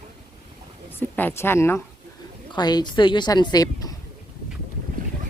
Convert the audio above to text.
18 ชั้นเนาะ ข่อยซื้ออยู่ชั้น 10